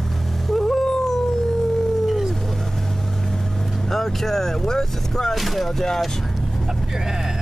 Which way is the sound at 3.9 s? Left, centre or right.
Centre.